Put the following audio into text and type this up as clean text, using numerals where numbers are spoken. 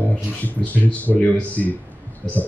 Por isso que a gente escolheu essa